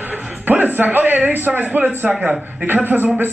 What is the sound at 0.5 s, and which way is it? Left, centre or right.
A man's voice, right.